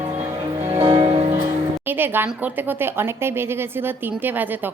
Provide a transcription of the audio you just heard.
মেয়েদের গান করতে করতে অনেকটাই বেজে গেছিলো, 3টে বাজে তখন।